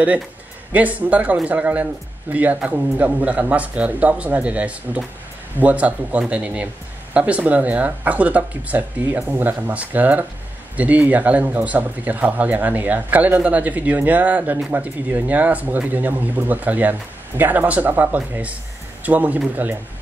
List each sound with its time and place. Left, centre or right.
0.7 s speech: right